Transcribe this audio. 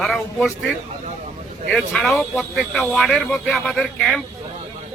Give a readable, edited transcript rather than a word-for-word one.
তারা উপস্থিত। এছাড়াও প্রত্যেকটা ওয়ার্ডের মধ্যে আমাদের ক্যাম্প।